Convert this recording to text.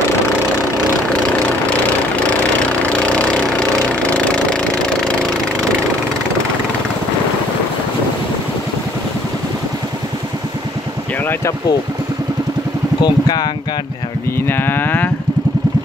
เดี๋ยวเราจะปลูก โกงกลางกันแถวนี้นะ